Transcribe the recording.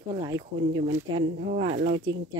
ก็หลายคนอยู่เหมือนกัน เพราะว่าเราจริงใจ